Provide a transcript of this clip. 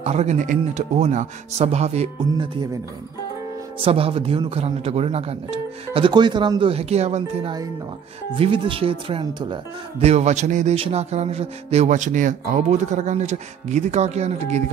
අරගෙන එන්නට ඕන සභාවේ උන්නතිය වෙනුවෙන්. සභාව දියුණු කරන්නට, ගොඩනගන්නට. අද කොයිතරම්ද හැකියාවන් තියෙන අය ඉන්නවා. විවිධ ක්ෂේත්‍රයන් තුළ දේව වචනය දේශනා කරන්නට, දේව වචනය අවබෝධ කරගන්නට, ගීතිකා කියන්නට, ගීතිකා.